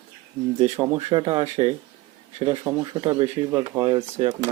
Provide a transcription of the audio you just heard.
যে সমস্যাটা আসে সেটা সমস্যাটা বেশিরভাগ হয় হচ্ছে আপনার।